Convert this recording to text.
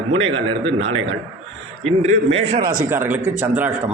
3:15 4:15. இன்று மேஷ ராசிக்காரர்களுக்கு சந்திராஷ்டமம்.